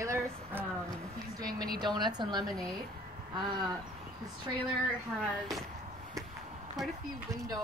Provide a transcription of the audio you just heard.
Trailers. He's doing mini donuts and lemonade. His trailer has quite a few windows.